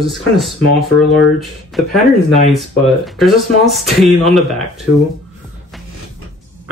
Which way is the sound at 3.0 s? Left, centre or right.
Centre.